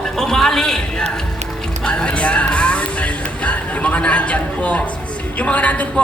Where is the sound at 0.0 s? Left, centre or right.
Centre.